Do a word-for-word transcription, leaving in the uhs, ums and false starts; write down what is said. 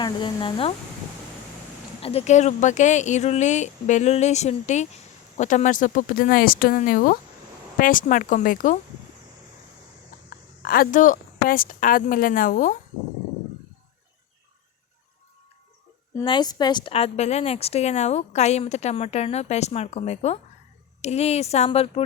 ನಾನು ಅದಕ್ಕೆ ರುಬ್ಬಕ್ಕೆ ಈರುಳ್ಳಿ, ಬೆಳ್ಳುಳ್ಳಿ, ಶುಂಠಿ, ಕೊತ್ತಂಬರಿ ಸೊಪ್ಪು, ಪುದೀನ ಎಷ್ಟನ್ನು ನೀವು ಪೇಸ್ಟ್ ಮಾಡ್ಕೊಬೇಕು. ಅದು ಪೇಸ್ಟ್ ಆದಮೇಲೆ ನಾವು ನೈಸ್ ಪೇಸ್ಟ್ ಆದಮೇಲೆ ನೆಕ್ಸ್ಟಿಗೆ ನಾವು ಕಾಯಿ ಮತ್ತು ಟೊಮೊಟೊ ಹಣ್ಣು ಪೇಸ್ಟ್ ಮಾಡ್ಕೊಬೇಕು. ಇಲ್ಲಿ ಸಾಂಬಾರು ಪುಡಿ.